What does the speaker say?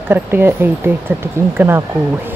కరెక్ట్గా 8, 8:30కి ఇంకా నాకు.